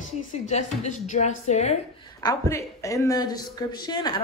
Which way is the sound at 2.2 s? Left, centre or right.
Centre.